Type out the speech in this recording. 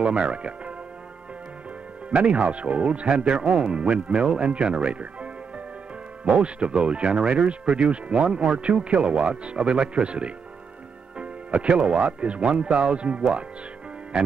America. Many households had their own windmill and generator. Most of those generators produced 1 or 2 kilowatts of electricity. A kilowatt is 1,000 watts, and